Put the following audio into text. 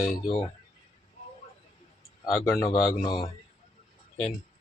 જો આગળનો ભાગનો છે ને.